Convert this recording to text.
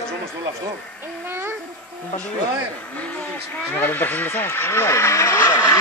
Όμως όλο αυτό. Είναι παντού. Είναι καλύτερο λεφτά.